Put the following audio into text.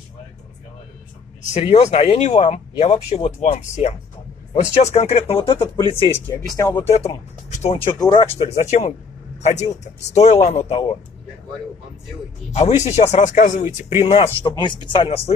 Серьезно? А я не вам. Я вообще вот вам всем. Вот сейчас конкретно вот этот полицейский объяснял вот этому, что он что, дурак, что ли? Зачем он ходил-то? Стоило оно того? Я говорю, вам делать нечего. А вы сейчас рассказываете при нас, чтобы мы специально слышали.